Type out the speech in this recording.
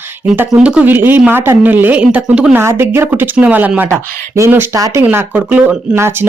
ఇంతకు ముందుకు ఈ మాట అన్నెళ్ళే ఇంతకు ముందుకు నా దగ్గర కుట్టించుకునే వాళ్ళు అనమాట. నేను స్టార్టింగ్ నా కొడుకులు నా చిన్న.